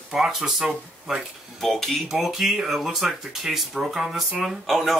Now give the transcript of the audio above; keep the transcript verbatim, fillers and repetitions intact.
Box was so, like, bulky. Bulky. It looks like the case broke on this one. Oh, no.